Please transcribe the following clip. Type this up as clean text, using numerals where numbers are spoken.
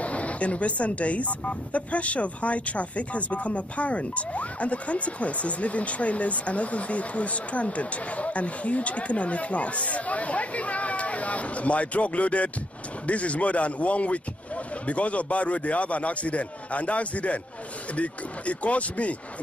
In recent days, the pressure of high traffic has become apparent, and the consequences leaving trailers and other vehicles stranded and huge economic loss. My truck loaded, this is more than 1 week. Because of bad road, they have an accident. And that accident, it cost me.